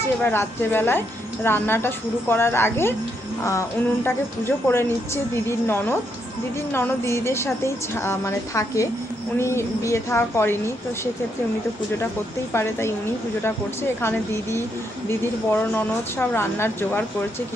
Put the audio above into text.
এবার রাত্রেবেলায় রান্নাটা শুরু করার আগে উনুনটাকে পুজো করে নিচ্ছে দিদির ননদ। দিদির ননদ দিদিদের সাথেই মানে থাকে, উনি বিয়ে থা করেনি, তো সেক্ষেত্রে উনি তো পুজোটা করতেই পারে, তাই উনি পুজোটা করছে। এখানে দিদি, দিদির বড় ননদ সব রান্নার জোগাড় করছে।